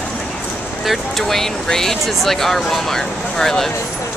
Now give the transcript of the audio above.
Their Duane Reade's is like our Walmart where I live.